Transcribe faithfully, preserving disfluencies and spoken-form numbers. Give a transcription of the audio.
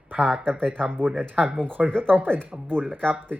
พากันไปทำบุญอาจารย์มงคลก็ต้องไปทำบุญแล้วครับ